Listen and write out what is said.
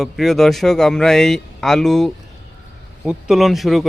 প্রিয় দর্শক, আমরা এই আলু উত্তোলন শুরু।